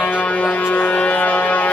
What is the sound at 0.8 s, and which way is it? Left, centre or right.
Music, left.